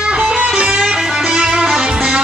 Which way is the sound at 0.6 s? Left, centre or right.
Right.